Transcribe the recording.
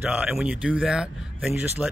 And when you do that, then you just let